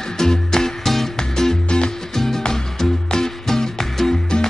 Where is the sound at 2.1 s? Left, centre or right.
Centre.